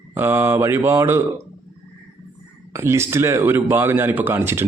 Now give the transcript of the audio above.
വഴിപാട് ലിസ്റ്റിലെ ഒരു ഭാഗം ഞാനിപ്പോൾ കാണിച്ചിട്ടുണ്ട്.